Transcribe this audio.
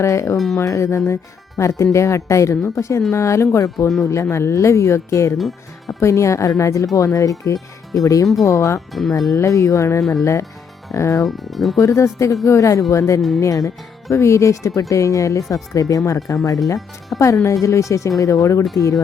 എന്താണ് മരത്തിന്റെ ഹട്ടായിരുന്നു. പക്ഷെ എന്നാലും കുഴപ്പമൊന്നുമില്ല, നല്ല വ്യൂ ഒക്കെ ആയിരുന്നു. അപ്പോൾ ഇനി അരുണാചൽ പോകുന്നവർക്ക് ഇവിടെയും പോവാം. നല്ല വ്യൂ ആണ്. നല്ല നമുക്കൊരു ദിവസത്തേക്കൊക്കെ ഒരു അനുഭവം തന്നെയാണ്. അപ്പോൾ വീഡിയോ ഇഷ്ടപ്പെട്ട് കഴിഞ്ഞാൽ സബ്സ്ക്രൈബ് ചെയ്യാൻ മറക്കാൻ പാടില്ല. അപ്പോൾ അരുണാചൽ വിശേഷങ്ങൾ ഇതോടുകൂടി തീരുവാണ്.